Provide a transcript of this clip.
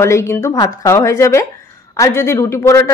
তাহলেই কিন্তু ভাত খাওয়া হয়ে যাবে। আর যদি রুটি পরোটা